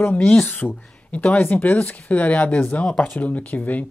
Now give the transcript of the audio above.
Compromisso. Então, as empresas que fizerem adesão a partir do ano que vem